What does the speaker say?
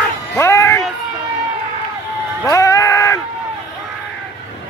Lan! Lan!